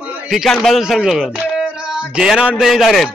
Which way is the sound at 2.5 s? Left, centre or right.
Centre.